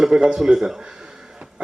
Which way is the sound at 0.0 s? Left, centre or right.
Centre.